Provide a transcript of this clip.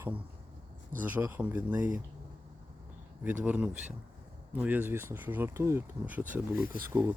З жахом від неї відвернувся. Ну, я, звісно, що жартую, тому що це були казкові.